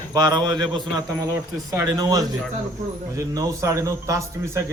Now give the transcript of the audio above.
12 वाजल्यापासून आता मला वाटतं 9:30 वाजले, म्हणजे 9-9.5 तास तुम्ही सगळे.